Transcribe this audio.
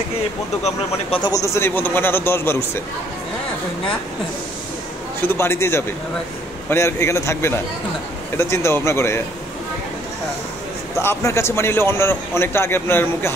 এই পর্যন্ত আপনার মানে কথা বলতেছেন, এই পর্যন্ত মানে আরো 10 বার উঠছে। শুধু বাড়িতেই যাবে, মানে আর এখানে থাকবে না, এটা চিন্তা ভাবনা করে। তো আপনার কাছে মানে হলে অনেকটা আগে আপনার মুখে।